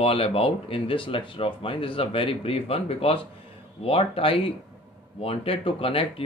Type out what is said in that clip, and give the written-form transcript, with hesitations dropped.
All about in this lecture of mine. This is a very brief one because what I wanted to connect.